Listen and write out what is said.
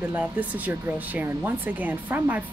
Love. This is your girl Sharon once again from my